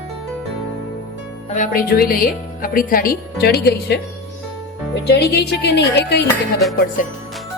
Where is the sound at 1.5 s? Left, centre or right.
Left.